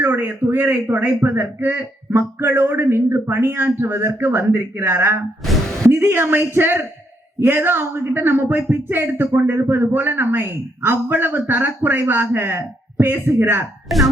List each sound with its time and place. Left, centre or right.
0.0 s speech: right
5.5 s a sound: centre
5.9 s a man's voice: right